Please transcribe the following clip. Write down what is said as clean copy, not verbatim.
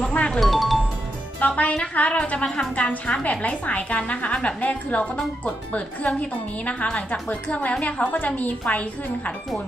มากๆเลย ต่อไปนะคะเราจะมาทำการชาร์จแบบไร้สายกันนะคะ อันดับแรกคือเราก็ต้องกดเปิดเครื่องที่ตรงนี้นะคะ หลังจากเปิดเครื่องแล้วเนี่ยเขาก็จะมีไฟขึ้นค่ะทุกคน